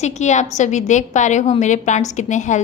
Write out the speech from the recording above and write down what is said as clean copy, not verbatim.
जैसे कि आप सभी देख पा रहे हो मेरे प्लांट्स कितने हेल्दी।